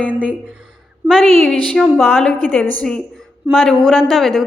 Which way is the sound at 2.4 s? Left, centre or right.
Left.